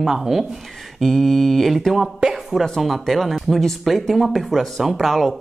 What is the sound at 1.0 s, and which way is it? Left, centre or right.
Speech, centre.